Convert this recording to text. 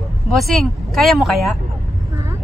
Bossing, kaya mo kaya?